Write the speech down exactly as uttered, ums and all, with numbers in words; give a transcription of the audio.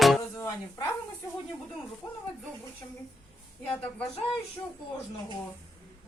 Розвивання вправи ми сьогодні будемо виконувати з обручем. Я так вважаю, що у кожного.